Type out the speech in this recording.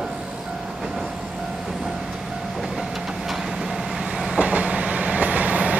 (no speech)